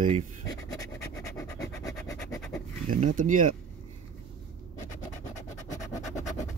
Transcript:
Got nothing yet.